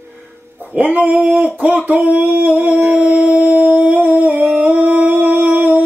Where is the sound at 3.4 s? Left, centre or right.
Right.